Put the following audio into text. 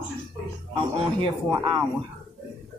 I'm on here for an hour.